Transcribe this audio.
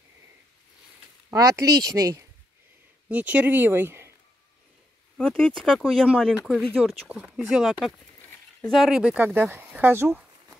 Отличный, не червивый. Вот видите, какую я маленькую ведерочку взяла, как за рыбой, когда хожу.